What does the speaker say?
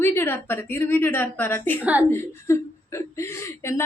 Video ಅರ್ಪರತಿ ಇರು, video ಅರ್ಪರತಿ. ಎನ್ನ.